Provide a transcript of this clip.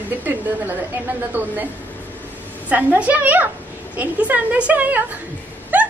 ചെയ്തിട്ടുണ്ട് എന്നുള്ളത്. എന്നെന്താ തോന്നുന്നത്? സന്തോഷമായോ? എനിക്ക് സന്തോഷമായോ?